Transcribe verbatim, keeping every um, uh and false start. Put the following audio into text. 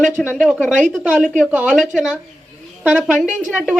ఆలోచన అంటే ఒక రైతు తాలూకు యొక్క ఆలోచన, తన పండించినటువంటి.